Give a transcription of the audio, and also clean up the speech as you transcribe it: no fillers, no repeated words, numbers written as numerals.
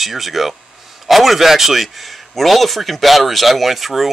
Years ago. I would have actually, with all the freaking batteries I went through.